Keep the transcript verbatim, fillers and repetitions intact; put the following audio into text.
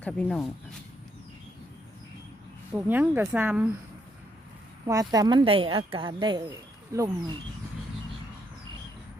ค่ะพี่น้อง ปลูกหยังก็ซ้ำ ว่าแต่มันได้อากาศได้ ลม